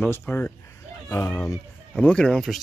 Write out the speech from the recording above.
Most part. I'm looking around for